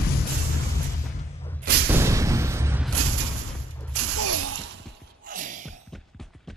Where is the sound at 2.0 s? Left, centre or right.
Centre.